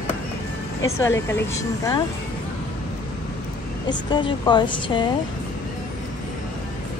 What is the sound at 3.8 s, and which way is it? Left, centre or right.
A woman's voice, centre.